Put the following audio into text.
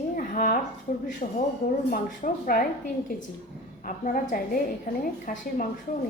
হাড় চর্বিসহ গরুর মাংস প্রায় 3 কেজি। আপনারা চাইলে এখানে খাসির মাংস।